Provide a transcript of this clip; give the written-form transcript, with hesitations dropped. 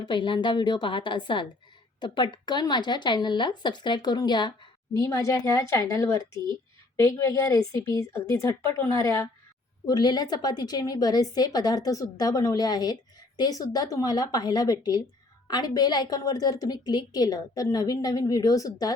पहिल्यांदा व्हिडिओ पाहत असाल तर पटकन माझ्या चॅनलला सबस्क्राईब करून घ्या. मी माझ्या ह्या चॅनलवरती वेगवेगळ्या रेसिपीज, अगदी झटपट होणाऱ्या, उरलेल्या चपातीचे मी बरेचसे पदार्थसुद्धा बनवले आहेत, ते सुद्धा तुम्हाला पाहायला भेटतील. आणि बेल आयकॉनवर जर तुम्ही क्लिक केलं तर नवीन नवीन व्हिडिओसुद्धा.